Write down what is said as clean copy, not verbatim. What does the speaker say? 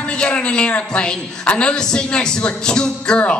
I get on an airplane, I never sit next to a cute girl.